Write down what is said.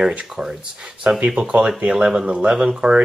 Marriage cards. Some people call it the 1111 card.